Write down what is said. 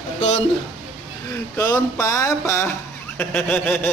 កូនកូនប៉ាប៉ា។